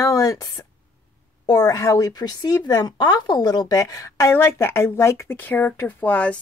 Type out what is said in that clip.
Balance or how we perceive them off a little bit. I like that. I like the character flaws.